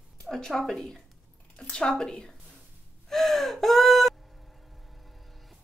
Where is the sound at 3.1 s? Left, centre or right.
Centre.